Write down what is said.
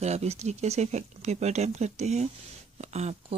अगर आप इस तरीके से पेपर अटैम्प्ट करते हैं तो आपको।